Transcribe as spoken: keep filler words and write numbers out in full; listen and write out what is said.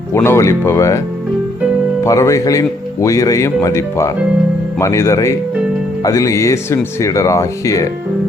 உணவளிப்பவர் பறவைகளின் உயிரையும் மதிப்பார். மனிதரை, அதில் இயேசுவின் சீடராகிய.